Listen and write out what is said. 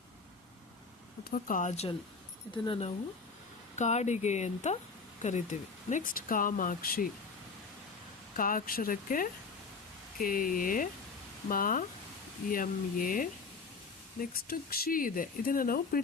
ಅಥವಾ ಕಾಜಲ್. ಇದನ್ನು ನಾವು ಕಾಡಿಗೆ ಅಂತ ಕರಿತೀವಿ. ನೆಕ್ಸ್ಟ್ ಕಾಮಾಕ್ಷಿ. ಕಾ ಅಕ್ಷರಕ್ಕೆ KA, ಮಾ MA. Next ಕ್ಷಿ ಇದೆ, ಇದನ್ನು ನಾವು.